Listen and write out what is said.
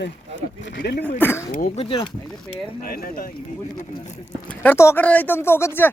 തോക്കട്ടെ, ഇതൊന്ന് തോക്കത്തിച്ചേ.